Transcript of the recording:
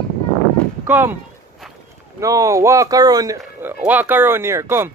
Come. No, walk around here. Come.